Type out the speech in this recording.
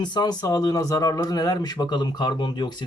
İnsan sağlığına zararları nelermiş bakalım karbondioksit.